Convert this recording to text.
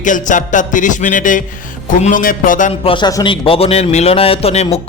বিকেল 4টা 30 মিনিটে খুমলুংয়ে প্রধান প্রশাসনিক ভবনের মিলনায়তনে মুখ্য।